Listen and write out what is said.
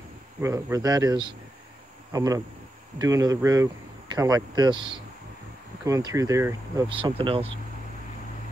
Where that is, I'm going to do another row kind of like this, going through there of something else.